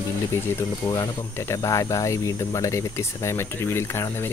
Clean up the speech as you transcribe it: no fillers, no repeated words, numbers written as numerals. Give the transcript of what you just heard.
Bill pay ചെയ്തുകൊണ്ട് പോവുകയാണ്. അപ്പം ടാറ്റ, ബൈ ബൈ. വീണ്ടും വളരെ വ്യത്യസ്തമായ മറ്റൊരു വീഡിയോയിൽ കാണുന്നവരെ.